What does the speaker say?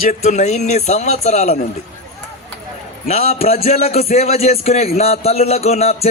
చేస్తున్న ఇన్ని సంవత్సరాల నుండి నా ప్రజలకు సేవ చేసుకునే నా తల్లులకు, నా